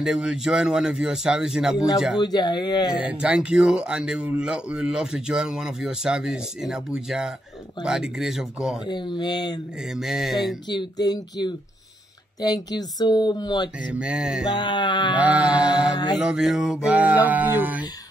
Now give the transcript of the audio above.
They will join one of your service in Abuja. In Abuja, yeah. Yeah, thank you, and they will love to join one of your service in Abuja by the grace of God. Amen. Amen. Thank you, thank you. Thank you so much. Amen. Bye. Bye. We love you. Bye. We love you.